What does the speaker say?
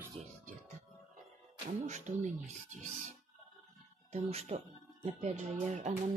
Здесь где-то. А может, он и не здесь. Потому что, опять же, она